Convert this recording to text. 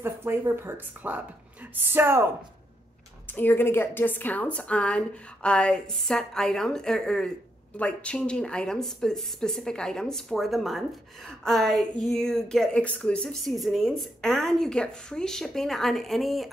The Flavor Perks Club. So you're going to get discounts on set items or like changing items, specific items for the month. You get exclusive seasonings and you get free shipping on any